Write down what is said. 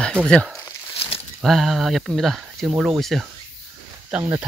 이거 보세요. 와, 예쁩니다. 지금 올라오고 있어요. 땅.